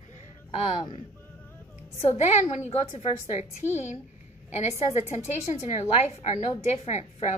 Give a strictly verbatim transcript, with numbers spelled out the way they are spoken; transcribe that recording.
Um, so then when you go to verse thirteen, and it says the temptations in your life are no different from